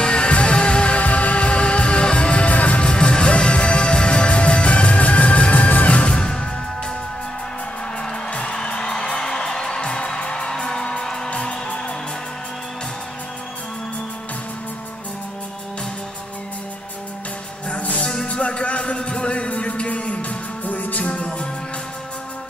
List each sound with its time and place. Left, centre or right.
0.0 s music: left
1.0 s music: left
2.9 s music: left
6.1 s music: centre
8.3 s music: left
18.0 s music: centre
18.3 s music: left